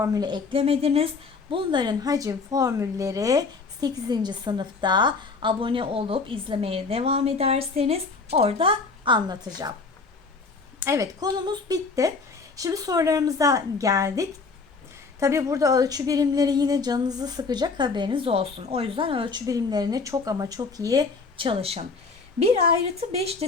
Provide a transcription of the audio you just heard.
Formülü eklemediniz. Bunların hacim formülleri 8. sınıfta abone olup izlemeye devam ederseniz orada anlatacağım. Evet, konumuz bitti. Şimdi sorularımıza geldik. Tabii burada ölçü birimleri yine canınızı sıkacak, haberiniz olsun. O yüzden ölçü birimlerine çok ama çok iyi çalışın. Bir ayrıtı 5